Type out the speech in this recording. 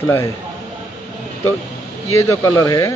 है। तो ये जो कलर है।